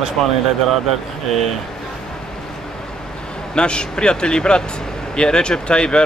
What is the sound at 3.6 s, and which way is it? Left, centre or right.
Speech, left.